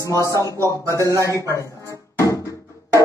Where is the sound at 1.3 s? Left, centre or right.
Left.